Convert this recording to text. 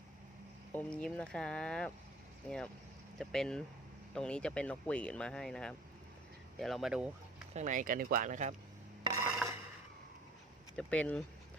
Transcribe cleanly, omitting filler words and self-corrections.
อมยิ้มนะครับเนี่ยครับจะเป็นตรงนี้จะเป็นนกหวีดมาให้นะครับ เดี๋ยวเรามาดูข้างในกันดีกว่านะครับ จะเป็น